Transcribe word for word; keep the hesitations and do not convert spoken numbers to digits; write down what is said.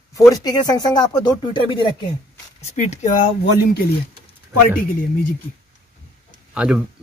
Four speaker के संग संग आपको दो ट्वीटर भी दे रखे हैं स्पीड वॉल्यूम के लिए, क्वालिटी के लिए म्यूजिक की। हाँ, जो।